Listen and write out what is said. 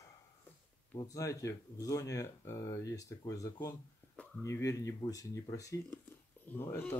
Вот знаете, в зоне есть такой закон: не верь, не бойся, не проси. Но это